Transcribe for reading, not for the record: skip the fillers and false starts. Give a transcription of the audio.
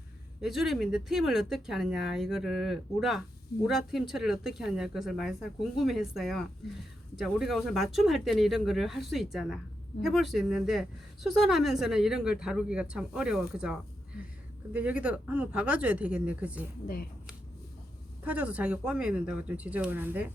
애주름인데 트임을 어떻게 하느냐, 이거를 우라 트임 처리를 어떻게 하느냐, 그것을 많이 궁금해했어요. 이제 우리가 옷을 맞춤할 때는 이런 거를 할 수 있잖아. 해볼 수 있는데 수선하면서는 이런 걸 다루기가 참 어려워, 그죠? 근데 여기도 한번 박아줘야 되겠네, 그지? 네. 터져서 자기 꼬매 있는다고 좀 지저분한데.